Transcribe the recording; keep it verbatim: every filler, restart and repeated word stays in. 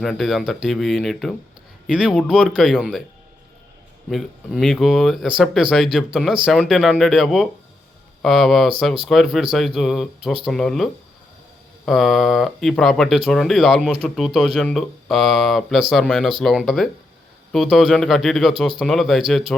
అంటే ఇదంతా TV unit. ఇది వుడ్ వర్క్ అయ్యి ఉంది. మీకు మీకు ఎస్ఎఫ్టీ సైజ్ చెప్తున్నా, seventeen hundred above square feet size చూస్తున్న వాళ్ళు ఆ, ఈ ప్రాపర్టీ చూడండి. ఇది almost two thousand plus or మైనస్లో ఉంటుంది. టూ థౌజండ్కి అటు ఇటుగా చూస్తున్న వాళ్ళు దయచేసి.